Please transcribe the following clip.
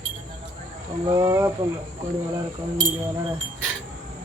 Bongo Pongal, கொடி வளர, கோழி குஞ்சு வளர.